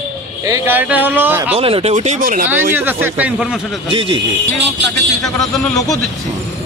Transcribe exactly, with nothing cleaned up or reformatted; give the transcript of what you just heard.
এই গাড়িটা হলো হ্যাঁ বলেন, ওটা ওইটাই বলেন। আপনার ওই থানায় নিয়ে যাচ্ছে একটা ইনফরমেশনের। জি জি জি। আমি তাকে চিকিৎসা করার জন্য লোকও দিচ্ছি।